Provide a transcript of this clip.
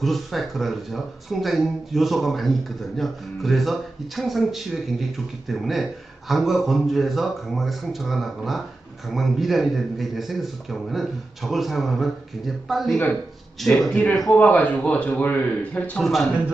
그로스 팩터라 그러죠. 성장 요소가 많이 있거든요. 그래서 이 창상 치유에 굉장히 좋기 때문에 안과 건조해서 각막에 상처가 나거나 각막 미란이라든가 이런 게 생겼을 경우에는 저걸 사용하면 굉장히 빨리 그러니까 내피를 치유가 됩니다. 뽑아가지고 저걸 혈청만.